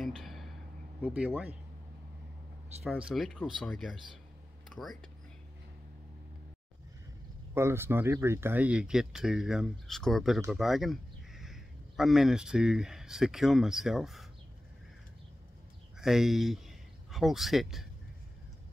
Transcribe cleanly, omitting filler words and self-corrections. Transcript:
And we'll be away as far as the electrical side goes. Great. Well, it's not every day you get to score a bit of a bargain. I managed to secure myself a whole set.